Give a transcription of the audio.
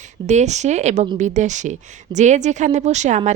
দেশে এবং বিদেশে যে যেখানে বসে আমার